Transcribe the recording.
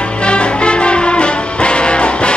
(no speech)